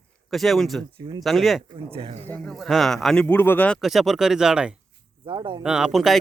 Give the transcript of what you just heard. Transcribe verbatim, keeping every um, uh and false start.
कशी आहे उंच? चांगली आहे. उंच आहे. हां, आणि बूड बघा कशा प्रकारे जाड आहे. जाड आहे. हां, आपण काय.